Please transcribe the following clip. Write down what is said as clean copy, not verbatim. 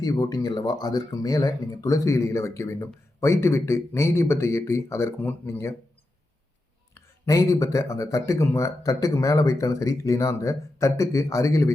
போட்டிங்க அல்லவா, அதற்கு மேலே நீங்கள் துளசி இலைகளை வைக்க வேண்டும். வைத்துவிட்டு நெய் தீபத்தை ஏற்றி அதற்கு முன் நீங்கள் நெய் தீபத்தை அந்த தட்டுக்கு மேலே வைத்தாலும் சரி, இல்லைன்னா அந்த தட்டுக்கு அருகில்.